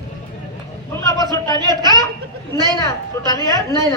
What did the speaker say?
तुम्हाला पण सुट्टा नाही येत का? नाही ना. सुट्टा नाही येत? नाही ना.